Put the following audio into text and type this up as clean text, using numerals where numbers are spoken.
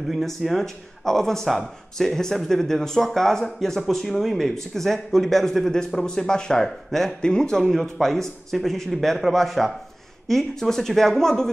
Do iniciante ao avançado. Você recebe os DVDs na sua casa e as apostilas no e-mail. Se quiser, eu libero os DVDs para você baixar, né? Tem muitos alunos em outros países, sempre a gente libera para baixar. E se você tiver alguma dúvida